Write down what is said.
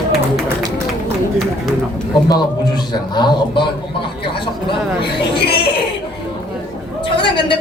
엄마가 보조시잖아. 아, 엄마가 합격하셨구나. 예. 저는 근데.